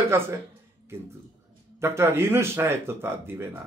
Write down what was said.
কাছে, কিন্তু ডক্টর ইউনূস সাহেব তো তা দিবে না।